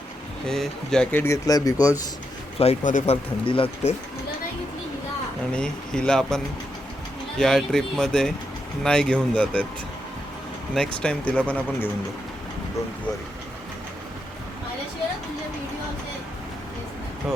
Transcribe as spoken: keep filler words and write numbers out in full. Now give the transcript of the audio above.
हे जॅकेट घेतलं आहे because फ्लाईटमध्ये फार थंडी लागते. हिला नाही घेतली, हिला. आणि हिला आपण या ट्रिपमध्ये नाही घेऊन जात आहेत. नेक्स्ट टाईम तिला पण आपण घेऊन जाऊ, डोंट वरी. माझ्याशिवाय ना तुझे व्हिडिओ असे हेच नाही. हो.